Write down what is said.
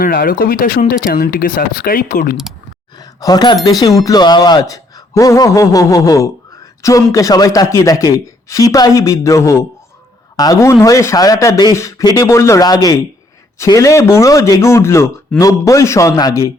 আরও কবিতা শুনতে চ্যানেলটিকে সাবস্ক্রাইব করুন। হঠাৎ দেশে উঠল আওয়াজ, হো হো হো হো হো হো। চমকে সবাই তাকিয়ে দেখে সিপাহী বিদ্রোহ। আগুন হয়ে সারাটা দেশ ফেটে পড়ল রাগে, ছেলে বুড়ো জেগে উঠল 90 সন আগে।